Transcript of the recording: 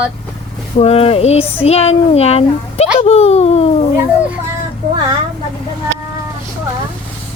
Where is Yan Yan? Peekaboo! Ako ha, maganda nga ako ha.